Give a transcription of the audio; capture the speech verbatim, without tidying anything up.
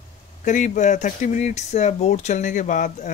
करीब thirty minutes boat चलने के बाद।